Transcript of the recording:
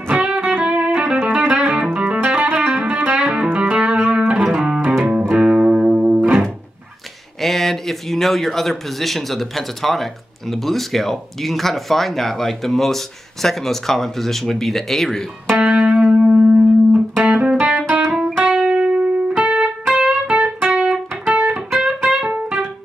And if you know your other positions of the pentatonic in the blues scale, you can kind of find that like the second most common position would be the A root.